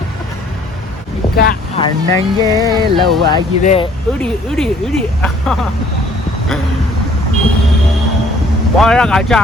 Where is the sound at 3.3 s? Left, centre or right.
Centre.